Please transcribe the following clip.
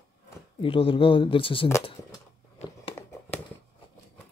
Hilo delgado del 60.